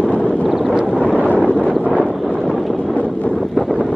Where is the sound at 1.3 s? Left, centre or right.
Left.